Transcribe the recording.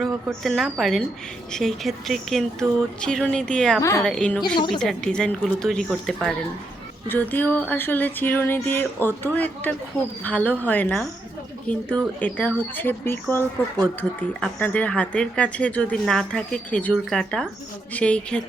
করতে না পারেন, সেই ক্ষেত্রে কিন্তু চিরুনি দিয়ে আপনারা এই নকশি পিঠার ডিজাইনগুলো তৈরি করতে পারেন। যদিও আসলে চিরুনি দিয়ে অত একটা খুব ভালো হয় না, কিন্তু এটা হচ্ছে বিকল্প পদ্ধতি। আপনাদের হাতের কাছে যদি না থাকে খেজুর কাটা, সেই ক্ষেত্রে।